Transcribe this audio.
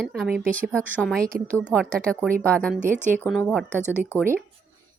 আমি বেশিরভাগ সময় কিন্তু ভর্তাটা করি বাদাম দিয়ে, যে কোনো ভর্তা যদি করি।